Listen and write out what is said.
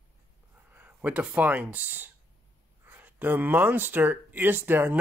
With the vines. The monster is there.